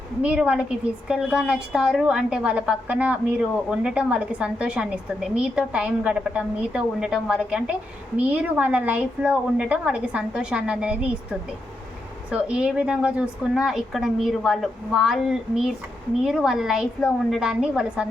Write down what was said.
మీరు వాళ్ళకి ఫిజికల్గా నచ్చుతారు. అంటే వాళ్ళ పక్కన మీరు ఉండటం వాళ్ళకి సంతోషాన్ని ఇస్తుంది. మీతో టైం గడపటం, మీతో ఉండటం వాళ్ళకి, అంటే మీరు వాళ్ళ లైఫ్లో ఉండటం వాళ్ళకి సంతోషాన్ని అనేది ఇస్తుంది. సో ఏ విధంగా చూసుకున్నా ఇక్కడ మీరు వాళ్ళ లైఫ్లో ఉండడాన్ని వాళ్ళు.